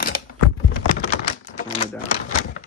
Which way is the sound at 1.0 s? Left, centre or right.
Centre.